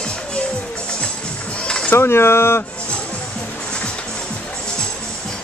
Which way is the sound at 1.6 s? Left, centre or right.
Centre.